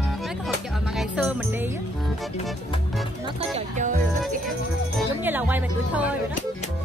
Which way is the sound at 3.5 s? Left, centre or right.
Right.